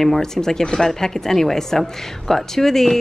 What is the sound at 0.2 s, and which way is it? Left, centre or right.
Speech, centre.